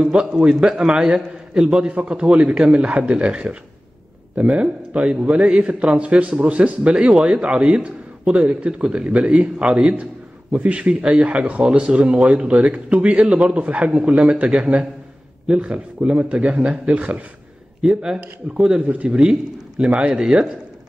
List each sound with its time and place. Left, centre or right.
0.0 s a man's voice: centre
17.8 s a man's voice: centre
18.8 s a man's voice: right